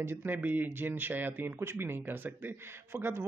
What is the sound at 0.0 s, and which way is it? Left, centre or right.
Speech, right.